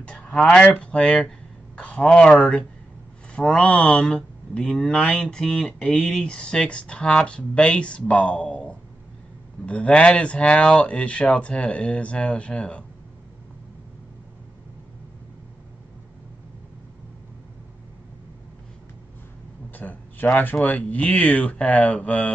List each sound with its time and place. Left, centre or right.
0.0 s speech: centre
3.3 s speech: centre
19.7 s speech: left